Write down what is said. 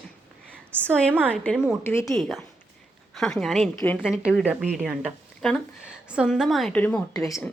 സ്വയമായിട്ട് motivate ചെയ്യുക. ഞാൻ എനിക്ക് വേണ്ടി തന്നെ ഇട്ട വീഡിയോ ഉണ്ടോ, കാരണം സ്വന്തമായിട്ടൊരു മോട്ടിവേഷൻ.